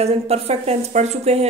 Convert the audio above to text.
Present perfect tense पढ़ चुके हैं।